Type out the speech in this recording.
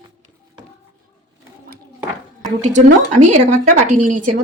রুটির জন্য আমি এরকম একটা বাটি নিয়ে নিয়েছি, এর।